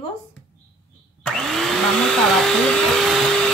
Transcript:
Vamos a batirlo.